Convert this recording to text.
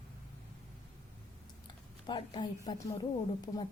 ಪಾಠ 23, ಉಡುಪು.